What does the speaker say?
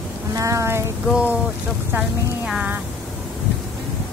I go to Salmiya.